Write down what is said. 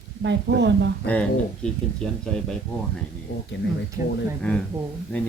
ใบโพธิ์บ่ เออ ที่เขียนใส่ใบโพธิ์ให้นี่ โอ้ เขียนในใบโพธิ์เลย เออ ใน